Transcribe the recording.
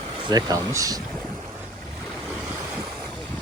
Size kalmış.